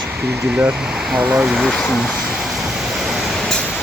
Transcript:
Bilgiler alabilirsiniz.